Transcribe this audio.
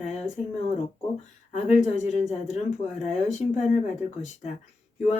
생명을 얻고 악을 저지른 자들은 부활하여 심판을 받을 것이다.